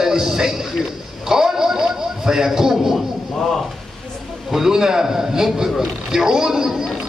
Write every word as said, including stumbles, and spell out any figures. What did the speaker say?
للشيء كن فيكون. كلنا مبدعون.